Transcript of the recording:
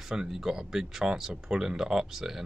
Definitely got a big chance of pulling the upset in.